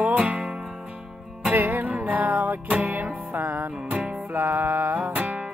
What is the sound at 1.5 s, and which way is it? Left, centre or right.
Music, right.